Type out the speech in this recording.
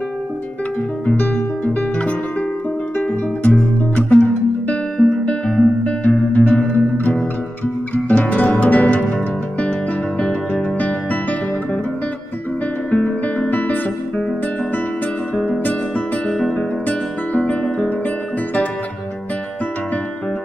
(no speech)